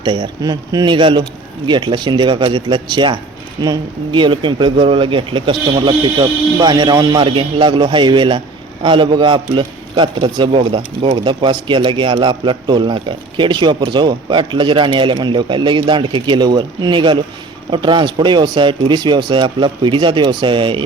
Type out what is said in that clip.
तयार. मग निघालो, घेतला शिंदे काकाजीतला चहा. मग गेलो पिंपळे गुरवला, घेतलं कस्टमरला पिकअप. बाणेरावण मार्गे लागलो हायवेला. आलं बघा आपलं कात्रजचं बोगदा. बोगदा पास केला की आला आपला टोल नाका खेड शिवापूरचा. हो, पाटलाची राणी आल्या म्हणल्यावर काय लगेच दांडके केलं, वर निघालो. ट्रान्सपोर्ट व्यवसाय, टुरिस्ट व्यवसाय, आपला पिढीजात व्यवसाय आहे.